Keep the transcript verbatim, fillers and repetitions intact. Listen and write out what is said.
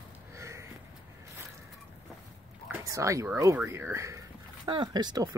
I saw you were over here. Oh, there's still food.